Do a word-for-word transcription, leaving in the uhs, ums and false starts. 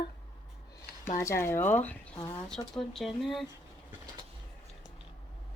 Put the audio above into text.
맞아요. 자, 첫 번째는.